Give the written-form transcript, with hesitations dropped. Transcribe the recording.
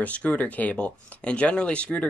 Scrutor cable. And generally, scrutor